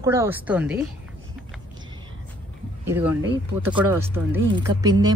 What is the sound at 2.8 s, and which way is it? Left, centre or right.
Speech, centre.